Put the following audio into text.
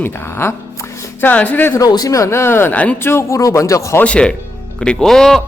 자, 실내 들어오시면은 안쪽으로 먼저 거실, 그리고